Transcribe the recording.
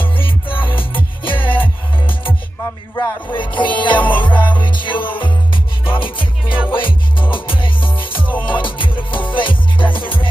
Yeah. Mommy, ride with me, I'ma ride with you. Mommy, take me away to a place, so much beautiful face. That's a.